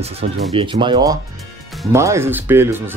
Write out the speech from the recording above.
Sensação de um ambiente maior, mais espelhos nos